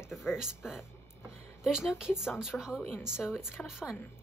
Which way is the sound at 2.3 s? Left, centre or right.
Centre.